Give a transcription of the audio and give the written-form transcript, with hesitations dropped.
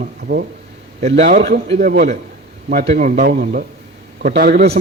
അപ്പോൾ എല്ലാവർക്കും ഇതേപോലെ മാറ്റങ്ങൾ ഉണ്ടാവുന്നുണ്ട്. കൊട്ടാരക്കരെ.